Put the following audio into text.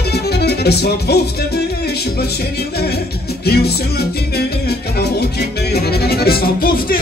Îți fac poftele și plăcerile, eu sunt la tine ca la ochii mei. Îți fac poftele.